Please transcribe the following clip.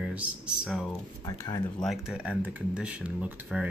So I kind of liked it, and the condition looked very